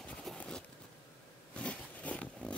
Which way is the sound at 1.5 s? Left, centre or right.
Left.